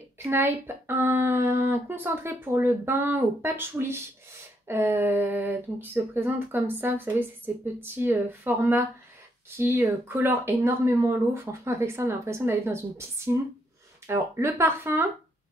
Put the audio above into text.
Kneipp, un concentré pour le bain au patchouli. Donc il se présente comme ça, vous savez, c'est ces petits formats qui colorent énormément l'eau. Franchement, avec ça, on a l'impression d'aller dans une piscine. Alors, le parfum,